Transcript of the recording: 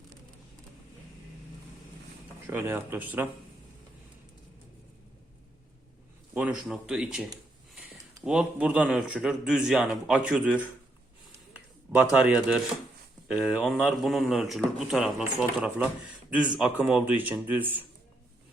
Şöyle yaklaştırayım. 13.2 volt buradan ölçülür. Düz yani aküdür. Bataryadır. Onlar bununla ölçülür. Bu tarafla, sol tarafla düz akım olduğu için düz.